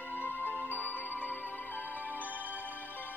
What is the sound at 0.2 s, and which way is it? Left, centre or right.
Music, left.